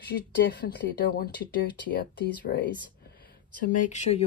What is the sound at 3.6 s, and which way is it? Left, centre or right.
Speech, left.